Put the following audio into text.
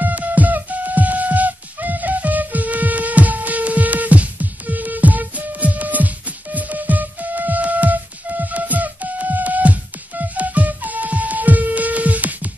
(no speech)